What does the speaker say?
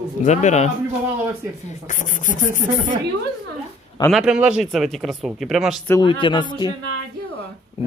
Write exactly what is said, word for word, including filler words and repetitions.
Забирай. Облюбовала во всех смыслах. Серьезно? Она прям ложится в эти кроссовки, прям аж целует те Она там носки. Уже надела?